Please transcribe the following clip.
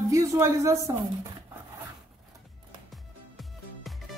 Visualização.